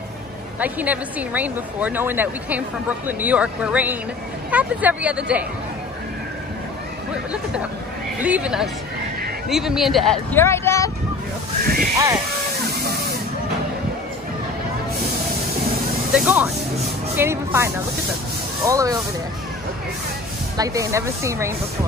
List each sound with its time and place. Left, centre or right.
0.6 s a woman's voice: centre
8.2 s a woman's voice: centre
11.6 s speech: right
16.1 s vehicle: centre
17.1 s speech: centre
18.7 s speech: centre
20.5 s speech: centre